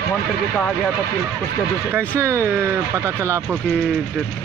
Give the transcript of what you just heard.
Phone करके कहा गया था, फिर उसके दूसरे कैसे पता चला आपको कि डेथ?